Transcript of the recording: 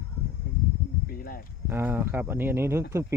ปีแรก ครับ อันนี้เพิ่งปี